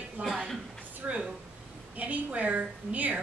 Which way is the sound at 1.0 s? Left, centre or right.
Centre.